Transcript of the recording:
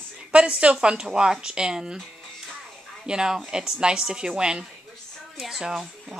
But it's still fun to watch, and, you know, it's nice if you win. Yeah. So.